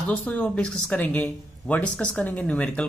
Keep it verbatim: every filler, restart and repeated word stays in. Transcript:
दोस्तों जो हम डिस्कस करेंगे वह डिस्कस करेंगे न्यूमेरिकल।